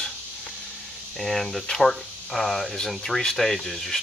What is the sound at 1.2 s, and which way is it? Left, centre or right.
Speech, centre.